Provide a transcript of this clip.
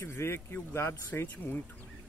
Vê que o gado sente muito.